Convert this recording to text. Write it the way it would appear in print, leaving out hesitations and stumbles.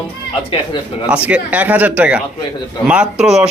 আজকে 1000 টাকা। আজকে 1000 টাকা। মাত্র 1000 টাকা। মাত্র।